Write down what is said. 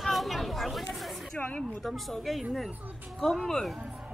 왕의 무덤 속에 있는 건물.